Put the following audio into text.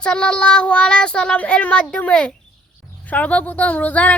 সাল্লাল্লাহু আলাইহি সাল্লাম এর মাধ্যমে। সর্বপ্রথম রোজা।